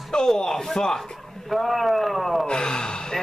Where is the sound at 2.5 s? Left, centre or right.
Left.